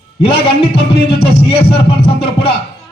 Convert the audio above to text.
ఇలాగ అన్ని కంపెనీల నుంచి వచ్చే సిఎస్ఆర్ ఫండ్స్ అందరూ కూడా.